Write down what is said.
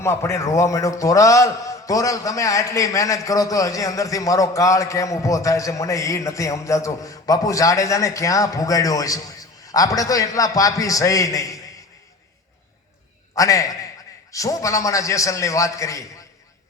પડીને રોવા માંડ્યો, તોરલ તોરલ, તમે આટલી મહેનત કરો તો હજી અંદરથી મારો કાળ કેમ ઊભો થાય છે મને એ નથી સમજાતું. બાપુ જાડેજાને ક્યાં ફુગાડ્યો હોય છે? આપણે તો એટલા પાપી સહી નહીં. અને શું ભલામણા જેસલની વાત કરીએ.